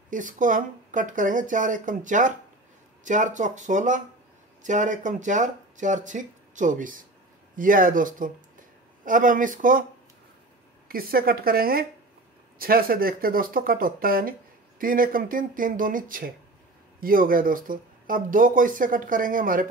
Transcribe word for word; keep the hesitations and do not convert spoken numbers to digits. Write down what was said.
इसको हम कट करेंगे, चार एकम चार, चार चौक सोलह, चार एकम चार, चार छिक चौबीस, यह है दोस्तों। अब हम इसको किससे कट करेंगे, छः से देखते हैं दोस्तों कट होता है यानी तीन एकम तीन, तीन दूनी छः, ये हो गया दोस्तों। अब दो को इससे कट करेंगे, हमारे।